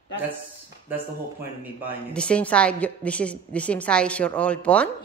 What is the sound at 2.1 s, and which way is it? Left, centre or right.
A woman's voice, centre.